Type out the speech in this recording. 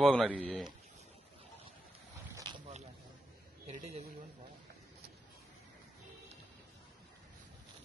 Babu Naidu. Heritage.